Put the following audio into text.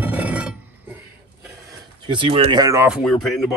As you can see, we already had it off when we were painting the